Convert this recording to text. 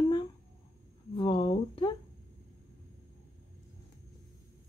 Volta.